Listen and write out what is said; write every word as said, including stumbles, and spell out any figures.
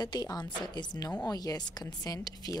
The answer is no or yes, consent field.